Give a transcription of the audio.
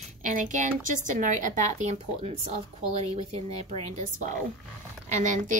And again, just a note about the importance of quality within their brand as well. And then